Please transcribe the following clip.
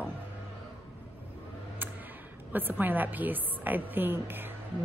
What's the point of that piece? I think